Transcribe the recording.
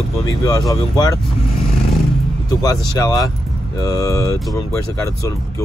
Com um amigo meu às 9h15 e estou quase a chegar lá. Estou mesmo com esta cara de sono porque eu